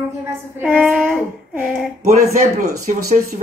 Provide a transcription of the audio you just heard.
Quem vai sofrer vai ser tu. Por exemplo, se você estiver